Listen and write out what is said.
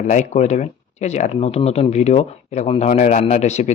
Like করে দেবেন, ঠিক আছে? আর নতুন নতুন ভিডিও এরকম ধরনের রান্নার রেসিপি।